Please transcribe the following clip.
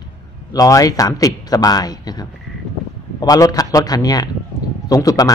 130สบายนะครับ เพราะว่ารถคันนี้ สูงสุดประมาณ